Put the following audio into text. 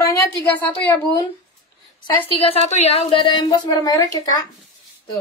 Ukurannya 31 ya, Bun. Size 31 ya, udah ada emboss bermerek ya, Kak. Tuh.